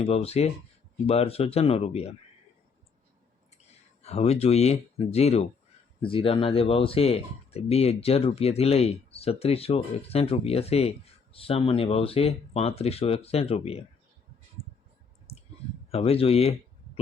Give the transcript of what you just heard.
ભાવ છે 1296 રૂપિયા. હવે જોઈએ જીરું. જીરાના જે ભાવ છે તે 2000 રૂપિયાથી લઈ 3661 રૂપિયા છે. સામાન્ય ભાવ છે 3561 રૂપિયા. હવે જોઈએ.